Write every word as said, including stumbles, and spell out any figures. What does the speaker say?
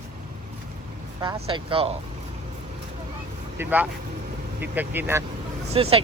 ฟ้าใส่กรอก กินปะ กินก็กินนะซื้อใส่